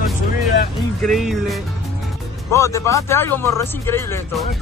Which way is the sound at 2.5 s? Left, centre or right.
Centre.